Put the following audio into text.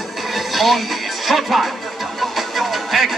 Und Showtime.